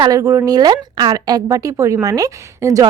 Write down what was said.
চালের গুঁড়ো নিলেন আর এক বাটি পরিমাণে জল।